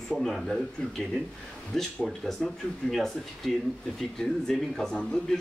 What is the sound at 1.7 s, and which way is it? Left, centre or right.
Speech, centre.